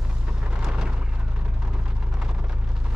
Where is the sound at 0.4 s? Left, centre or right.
Centre.